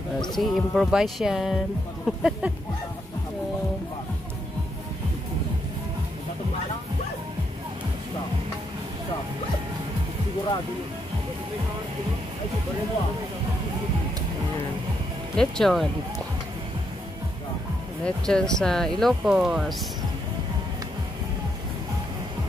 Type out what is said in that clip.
See, improvisation. Sigurado yun. Lechon. Lechon sa Ilocos.